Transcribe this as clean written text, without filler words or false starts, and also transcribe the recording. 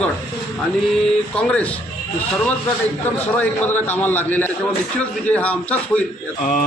गट आणि काँग्रेस हे सर्वच गट एकदम सर्व एकमतानं कामाला लागलेले आहे. त्याच्यामुळे निश्चितच विजय हा आमचाच होईल.